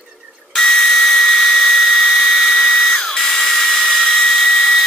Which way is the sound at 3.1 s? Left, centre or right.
Centre.